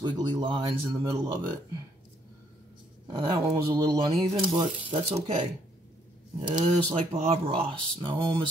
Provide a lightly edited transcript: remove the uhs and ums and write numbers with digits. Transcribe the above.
Squiggly lines in the middle of it. Now that one was a little uneven, but that's okay. Just like Bob Ross, no